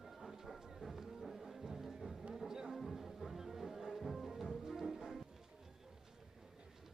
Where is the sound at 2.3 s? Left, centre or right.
Centre.